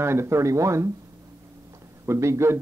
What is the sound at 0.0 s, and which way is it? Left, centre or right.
Speech, right.